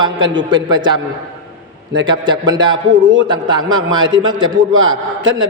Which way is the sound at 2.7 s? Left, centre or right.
Right.